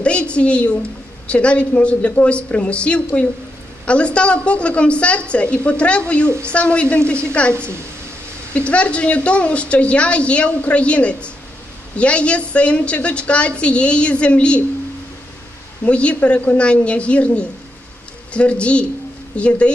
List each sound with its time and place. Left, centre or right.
0.0 s a woman's voice: centre
8.5 s a woman's voice: centre
15.8 s a woman's voice: left